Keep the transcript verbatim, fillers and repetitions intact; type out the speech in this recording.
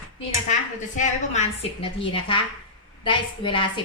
นี่นะคะ เราจะแช่ไว้ประมาณ สิบ นาทีนะคะ ได้เวลา